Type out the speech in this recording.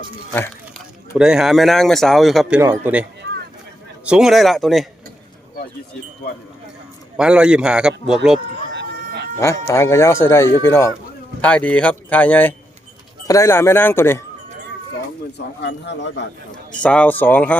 อ่ะ ผู้ใดหาแม่นางแม่สาวอยู่ครับพี่น้องตัวนี้ สูงเท่าไดละตัวนี้ ก็20กว่านี่ ประมาณ125ครับบวกลบ นะทางกระยาวใส่ได้อยู่พี่น้องท้ายดีครับท้ายใหญ่ เท่าไดล่ะแม่นางตัวนี้ 22,500 บาทครับ 22